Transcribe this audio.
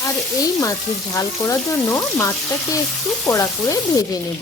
আর এই মাছের ঝাল করার জন্য মাছটাকে একটু কড়া করে ভেজে নেব।